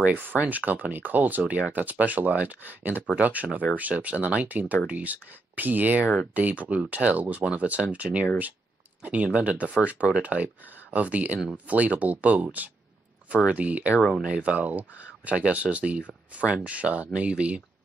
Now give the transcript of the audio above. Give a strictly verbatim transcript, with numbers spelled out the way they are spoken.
A French company called Zodiac that specialized in the production of airships. In the nineteen thirties, Pierre de Brutel was one of its engineers, and he invented the first prototype of the inflatable boats for the Aéronavale, which I guess is the French uh, Navy.